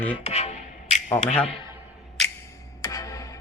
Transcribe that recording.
นี้ ออกไหมครับ